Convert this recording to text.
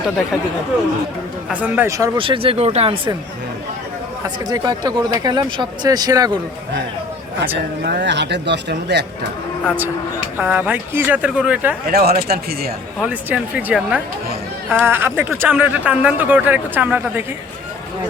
দেখাই দিব। হাসান ভাই, সর্বশেষ যে গরুটা আনছেন, আজকে যে কয়েকটা গরু দেখাইলাম সবচেয়ে সেরা গরু। হ্যাঁ, মানে হাটের 10টার মধ্যে একটা। আচ্ছা, ভাই কি জাতের গরু এটা? এটা হলস্টাইন ফ্রিজিয়ান। হলস্টেইন ফ্রিজিয়ান না? আপনি একটু চামড়াটা টান দেন তো গরুটার, একটু চামড়াটা দেখি।